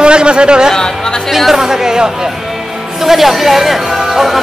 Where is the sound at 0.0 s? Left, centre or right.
Right.